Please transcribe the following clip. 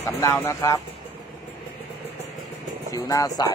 สำเนานะครับ คิ้วหน้าใส